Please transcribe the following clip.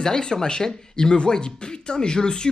Ils arrivent sur ma chaîne, ils me voient, ils disent putain, mais je le suis.